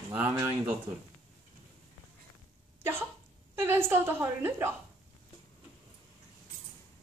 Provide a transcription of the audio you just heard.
Nej, men jag har ingen dator. Jaha, men vems dator har du nu då?